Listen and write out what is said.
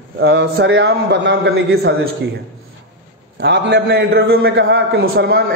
सरेआम बदनाम करने की साजिश की है। आपने अपने इंटरव्यू में कहा कि मुसलमान।